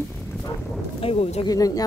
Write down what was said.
아이고, 저기는.